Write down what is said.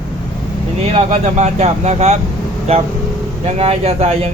ทีนี้เราก็จะมาจับนะครับ จับยังไงจะใส่ยัง